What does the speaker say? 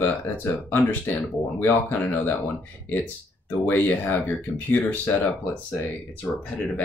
That's a understandable one. We all kind of know that one. It's the way you have your computer set up, let's say. It's a repetitive